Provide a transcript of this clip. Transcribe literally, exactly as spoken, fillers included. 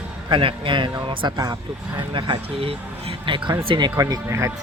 พนักงานน้องๆ staff ทุกท่านนะคะที่ไอคอนซีเนคอนิกนะคะ